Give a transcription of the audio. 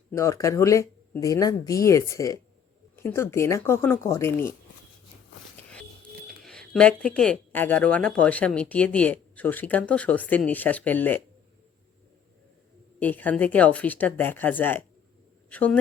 দরকার হলে দেনা দিয়েছে, কিন্তু দেনা কখনো করেনি। ব্যাগ থেকে 11 আনা পয়সা মিটিয়ে দিয়ে শশীকান্ত স্বস্তির নিঃশ্বাস ফেললে। এখান থেকে অফিসটা দেখা যায়। সন্ধে।